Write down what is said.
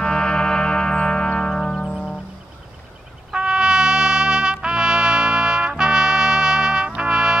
(no speech)